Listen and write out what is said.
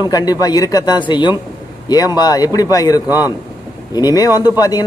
கண்டிப்பா இருக்கத்தான் செய்யும். ஏன்பா எப்படிப்பா இருக்கும்? இனிமே வந்து பாத்தீங்கன்னா.